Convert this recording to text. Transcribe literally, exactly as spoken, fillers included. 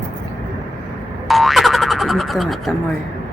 Ito nga, tamor.